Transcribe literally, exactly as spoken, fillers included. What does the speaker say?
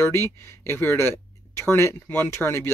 thirty. If we were to turn it one turn, it'd be